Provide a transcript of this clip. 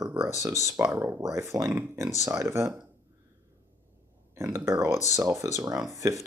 Progressive spiral rifling inside of it. And the barrel itself is around 15.